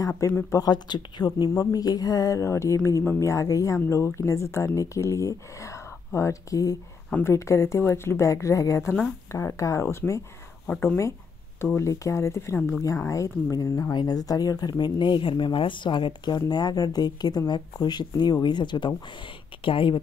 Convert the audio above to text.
यहाँ पे मैं पहुँच चुकी हूँ अपनी मम्मी के घर और ये मेरी मम्मी आ गई है हम लोगों की नज़र उतारने के लिए। और कि हम वेट कर रहे थे, वो एक्चुअली बैग रह गया था ना कार उसमें ऑटो में, तो लेके आ रहे थे। फिर हम लोग यहाँ आए तो मम्मी ने हमारी नज़र उतारी और घर में, नए घर में हमारा स्वागत किया। और नया घर देख के तो मैं खुश इतनी हो गई, सच बताऊँ कि क्या ही।